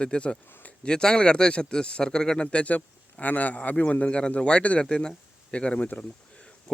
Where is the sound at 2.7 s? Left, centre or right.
Left.